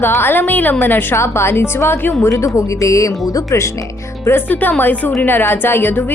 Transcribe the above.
ಅಲಮೇಲಮ್ಮನ ಶಾಪ ನಿಜವಾಗಿಯೂ ಮುರಿದು ಹೋಗಿದೆಯೇ ಎಂಬುದು ಪ್ರಶ್ನೆ. ಪ್ರಸ್ತುತ ಮೈಸೂರಿನ ರಾಜ ಯದುವೀರ್.